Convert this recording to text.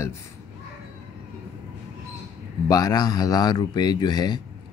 12,000 रुपये जो है।